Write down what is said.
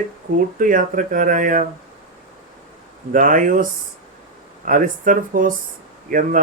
കൂട്ടുയാത്രക്കാരായ ഗായോസ്, അരിസ്തർഹോസ് എന്ന